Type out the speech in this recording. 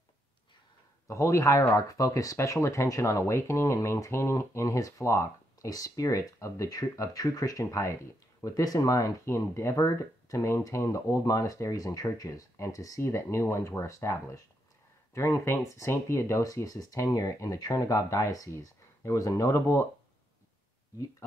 The Holy Hierarch focused special attention on awakening and maintaining in his flock a spirit of true Christian piety. With this in mind, he endeavored to maintain the old monasteries and churches, and to see that new ones were established. During St. Theodosius' tenure in the Chernigov diocese, there was a notable